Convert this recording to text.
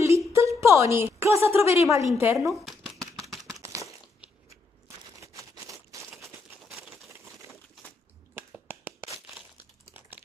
Little Pony. Cosa troveremo all'interno?